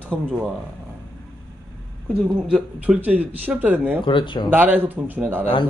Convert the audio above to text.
어떡하면 좋아. 그죠? 그럼 이제 졸지에 실업자 됐네요. 그렇죠. 나라에서 돈 주네, 나라에서.